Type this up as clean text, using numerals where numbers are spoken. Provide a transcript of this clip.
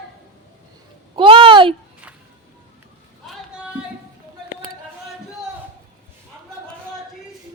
কই?